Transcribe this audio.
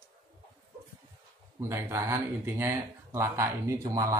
Kemudian keterangan intinya laka ini cuma.